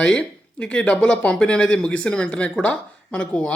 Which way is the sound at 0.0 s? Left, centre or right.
Centre.